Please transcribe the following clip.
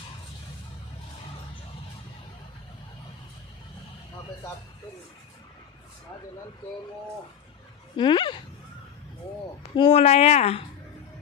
เอาไปตัดต้นไม้ตรงนั้นเจองู อืม งู งูอะไรอ่ะ